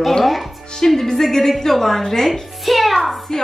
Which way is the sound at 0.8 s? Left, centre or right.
Centre.